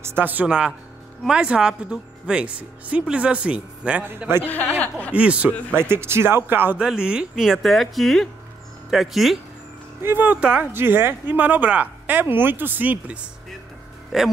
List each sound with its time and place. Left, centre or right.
0.0 s speech: right
0.5 s speech: centre
4.5 s speech: left
5.1 s speech: centre
5.8 s speech: right
6.8 s speech: centre
10.0 s speech: right
10.7 s speech: right
14.1 s speech: centre